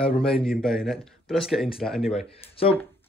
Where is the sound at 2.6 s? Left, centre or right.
Left.